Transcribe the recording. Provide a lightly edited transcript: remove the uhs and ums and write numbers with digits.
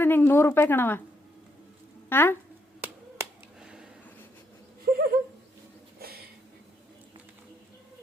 ನಿಂಗೆ 100 ರೂಪಾಯಿ ಕಣವ. ಹಾಂ.